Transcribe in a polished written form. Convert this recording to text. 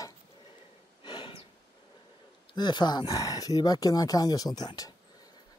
Det är fan, Fyrbacken han kan ju sånt här.